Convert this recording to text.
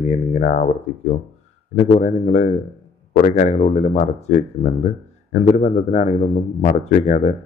ഇങ്ങനെ ആവർത്തിക്കുകയോ പിന്നെ കുറേ നിങ്ങൾ കുറേ കാര്യങ്ങൾ ഉള്ളിൽ മറച്ചു വെക്കുന്നുണ്ട്. എന്തൊരു ബന്ധത്തിലാണെങ്കിലും ഒന്നും മറച്ചു വെക്കാതെ.